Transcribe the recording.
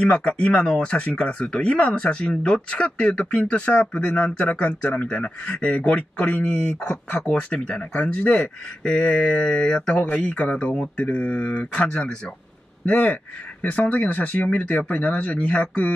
今の写真からすると、今の写真どっちかっていうとピントシャープでなんちゃらかんちゃらみたいな、ゴリッゴリに加工してみたいな感じで、やった方がいいかなと思ってる感じなんですよ。で、その時の写真を見るとやっぱり70、200